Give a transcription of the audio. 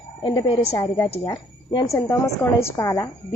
എന്റെ പേര് ശാരിക TR. ഞാൻ saint Thomas college Pala.